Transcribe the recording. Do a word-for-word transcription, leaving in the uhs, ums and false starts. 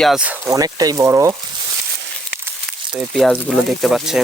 পেঁয়াজ অনেকটাই বড়, তো এই পেঁয়াজগুলো দেখতে পাচ্ছেন।